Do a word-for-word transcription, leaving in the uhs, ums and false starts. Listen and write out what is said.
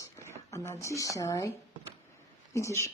A na dzisiaj, widzisz,